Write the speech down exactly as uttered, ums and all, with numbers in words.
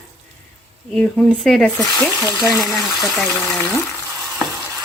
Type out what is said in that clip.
ಈ ಹುಣಸೆ ರಸಕ್ಕೆ ಒಗ್ಗರಣೆನ ಹಾಕ್ಕೋತಾ ಇದ್ದೀನಿ ನಾನು.